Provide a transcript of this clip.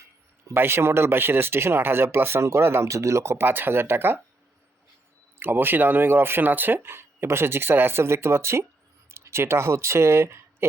22-এ model, 22-এর registration, 8000 plus run করা, দাম হচ্ছে 2,05,000 টাকা। অবশ্যই দামাদামি করার অপশন আছে। এপাশে জিক্সার SF দেখতে পাচ্ছি, যেটা হচ্ছে।